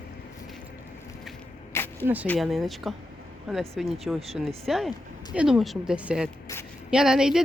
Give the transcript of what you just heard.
Це наша Яниночка. Вона сьогодні чогось ще не сяє. Я думаю, що буде сяяти. Яна, не йди.